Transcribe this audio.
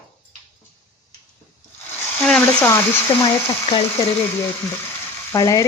അങ്ങനെ നമ്മുടെ സ്വാദിഷ്ടമായ തക്കാളിക്കറി റെഡിയായിട്ടുണ്ട്. വളരെ.